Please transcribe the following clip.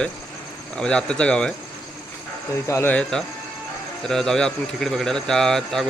आहे, म्हणजे आत्ताचं गाव आहे. तर इथं आलो आहे आता. तर जाऊया आपण खेकडे पकडायला. त्या त्या.